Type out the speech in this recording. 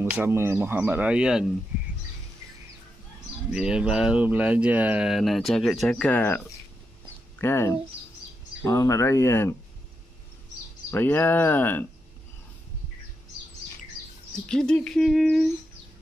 Bersama Muhammad Rayyan. Dia baru belajar nak cakap-cakap. Kan? Muhammad Rayyan. Rayyan. Diki-diki.